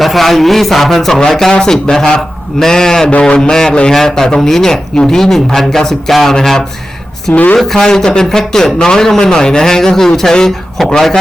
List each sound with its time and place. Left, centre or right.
0.0 s a man's voice: centre
3.1 s a sound: left
3.9 s a man's voice: centre
7.3 s speech: left
7.6 s a man's voice: centre